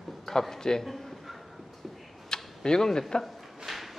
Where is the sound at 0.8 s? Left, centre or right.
Centre.